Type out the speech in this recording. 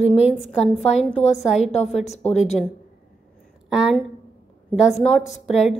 Remains confined to a site of its origin and does not spread.